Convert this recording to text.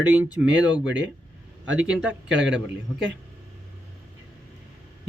2 inch ಮೇಲೆ ಹೋಗಬೇಡಿ, ಅದಕ್ಕಿಂತ ಕೆಳಗಡೆ ಬರಲಿ. ಓಕೆ.